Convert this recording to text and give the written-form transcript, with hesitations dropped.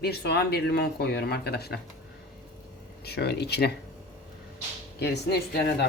Bir soğan, bir limon koyuyorum arkadaşlar. Şöyle içine. Gerisini üstlerine de.